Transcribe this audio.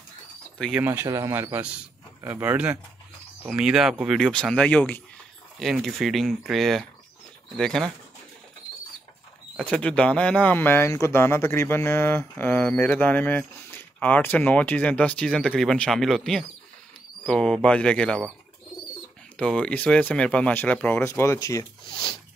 तो ये माशाल्लाह हमारे पास बर्ड्स हैं। तो उम्मीद है आपको वीडियो पसंद आई होगी। ये इनकी फीडिंग ट्रे है, देखें ना। अच्छा, जो दाना है ना, मैं इनको दाना तकरीबन मेरे दाने में 8 से 9 चीज़ें, 10 चीज़ें तकरीबन शामिल होती हैं, तो बाजरे के अलावा। तो इस वजह से मेरे पास माशाल्लाह प्रोग्रेस बहुत अच्छी है।